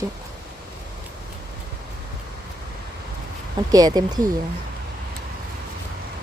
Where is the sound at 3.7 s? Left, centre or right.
Centre.